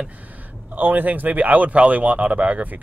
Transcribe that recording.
Only things maybe I would probably want autobiography.